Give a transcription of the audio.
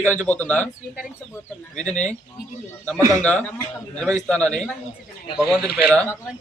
స్వీకరించబోతున్న విధిని నమ్మకంగా నిర్వహిస్తానని భగవంతుని పేర.